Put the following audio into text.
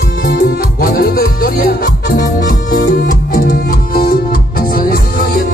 Guadalupe Victoria. San Isidro.